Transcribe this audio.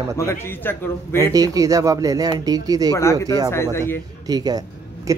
मगर चीज चेक करो, एंटीक चीज है, अब आप ले लें, एंटीक चीज एक ही होती है, आपको पता। ठीक है।